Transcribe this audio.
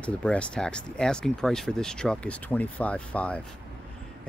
To the brass tacks, the asking price for this truck is $25,500.